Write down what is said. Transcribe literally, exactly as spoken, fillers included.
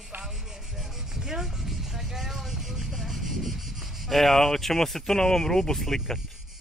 Jel? Da ga je on sutra. E, a hoćemo se tu na ovom rubu slikat?